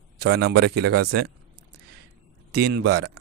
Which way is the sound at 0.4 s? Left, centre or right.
Right.